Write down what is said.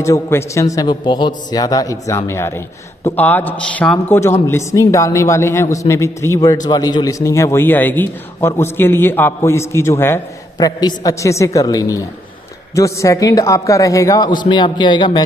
जो क्वेश्चंस हैं वो बहुत ज़्यादा एग्जाम में आ रहे हैं। तो आज शाम को जो हम लिसनिंग डालने वाले हैं उसमें भी 3 वर्ड्स वाली जो लिसनिंग है वही आएगी और उसके लिए आपको इसकी जो है प्रैक्टिस अच्छे से कर लेनी है। जो सेकंड आपका रहेगा उसमें आपके आएगा।